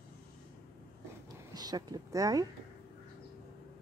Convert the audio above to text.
الشكل بتاعي.